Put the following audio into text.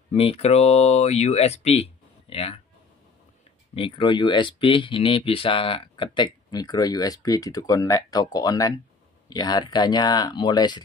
Micro USB ya. Micro USB ini bisa ketik micro USB di toko online ya, harganya mulai.